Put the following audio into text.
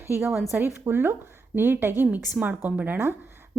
ಈಗ ಒಂದ್ಸರಿ ಫುಲ್ಲು ನೀಟಾಗಿ ಮಿಕ್ಸ್ ಮಾಡ್ಕೊಂಬಿಡೋಣ.